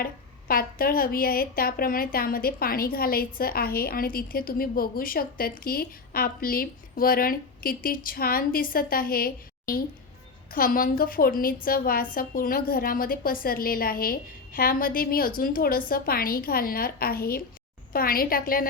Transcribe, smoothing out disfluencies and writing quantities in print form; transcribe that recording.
पातळ हवी आहे त्याप्रमाणे त्यामध्ये पाणी घालायचं आहे. आणि तिथे तुम्ही बघू शकतात की आपली वरण किती छान दिसत आहे आणि खमंग फोडणीचा वास पूर्ण घरामध्ये पसरलेला आहे. ह्यामध्ये मी अजून थोडंसं पाणी घालणार आहे. पाणी टाकल्यानंतर.